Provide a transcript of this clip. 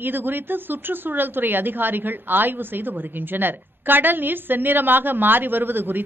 இதுகுறித்து சுற்றுச்சூழல் துறை அதிகாரிகள் ஆய்வு செய்து வருகின்றனர். கடல் நீர் செந்நிறமாக மாறி வருவது குறித்து.